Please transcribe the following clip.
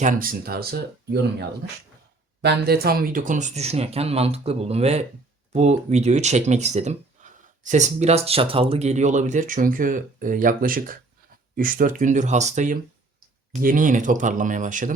Misin tarzı yorum yazmış. Ben de tam video konusu düşünüyorken mantıklı buldum ve bu videoyu çekmek istedim. Sesim biraz çatallı geliyor olabilir çünkü yaklaşık 3-4 gündür hastayım. Yeni yeni toparlamaya başladım.